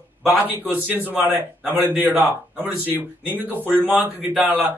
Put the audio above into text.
ബാക്കി ക്വസ്റ്റ്യൻസുമാണ് നമ്മൾ എന്ത് ചെയ്യടാ, നമ്മൾ ചെയ്യും. നിങ്ങൾക്ക് ഫുൾ മാർക്ക് കിട്ടാനുള്ള.